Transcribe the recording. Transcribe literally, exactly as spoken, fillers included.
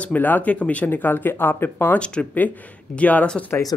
मिला के कमीशन निकाल के आपने पांच ट्रिप पे ग्यारह सौ सत्ताईस।